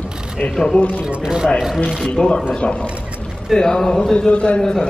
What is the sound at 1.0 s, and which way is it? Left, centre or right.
Speech, centre.